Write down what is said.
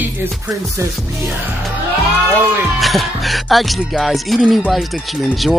Is Princess Pia. Always. Actually, guys, eat any rice that you enjoy.